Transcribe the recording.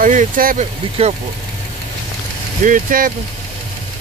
I hear it tapping, be careful. Hear it tapping?